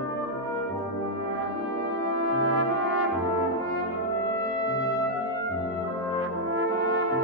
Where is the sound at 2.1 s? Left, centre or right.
Right.